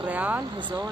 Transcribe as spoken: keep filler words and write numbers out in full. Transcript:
Ռեալ, հզոր։